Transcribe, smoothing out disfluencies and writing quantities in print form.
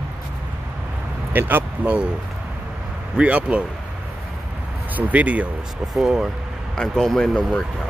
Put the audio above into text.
And upload, re-upload some videos before I go in to work, y'all.